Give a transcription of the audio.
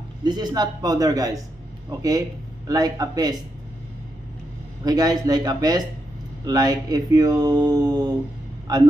This is not powder, guys. Okay? Like a paste. Okay guys, like a paste. Like if you ano.